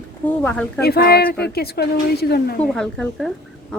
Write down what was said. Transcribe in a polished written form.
খুব হালকা হালকা আওয়াজ করে। এফআইআর কেস করে দেবো দিয়েছি তোর নামে। খুব হালকা হালকা।